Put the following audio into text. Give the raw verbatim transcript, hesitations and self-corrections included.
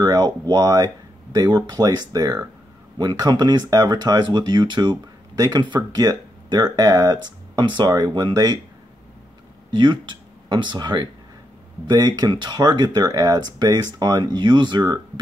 Out why they were placed there. When companies advertise with YouTube, they can forget their ads. I'm sorry, when they you I'm sorry, they can target their ads based on user.